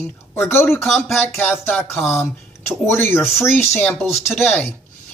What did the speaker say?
Or go to compactcath.com to order your free samples today.